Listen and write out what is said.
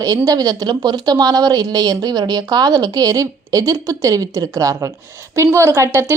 எந்த விதத்திலும் பொருத்தமானவர் இல்லை என்று இவருடைய காதலுக்கு எதிர்ப்பு தெரிவித்திருக்கிறார்கள். பின்பு ஒரு கட்டத்தில்.